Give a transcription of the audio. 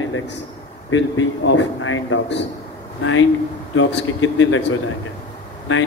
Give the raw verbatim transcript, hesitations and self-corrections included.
Legs will be of nine dogs. Nine dogs के कितने legs हो जाएंगे? नाइन।